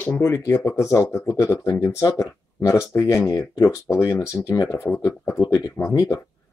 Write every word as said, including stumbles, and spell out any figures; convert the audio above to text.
В прошлом ролике я показал, как вот этот конденсатор на расстоянии трёх с половиной сантиметров от, от вот этих магнитов.